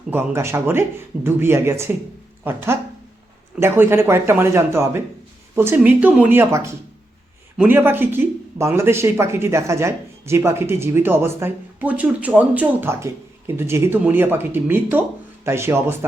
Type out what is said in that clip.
গঙ্গাসাগরে ডুবিয়া গেছে। অর্থাৎ দেখো এখানে কয়েকটা মানে জানতে হবে। বলছে মৃত মনিয়া পাখি। মনিয়া পাখি কি? বাংলাদেশে এই পাখিটি দেখা যায়, যে পাখিটি জীবিত অবস্থায় প্রচুর চঞ্চল থাকে, কিন্তু যেহেতু মনিয়া পাখিটি মৃত তাই সে অবস্থান।